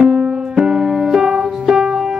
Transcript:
(no speech)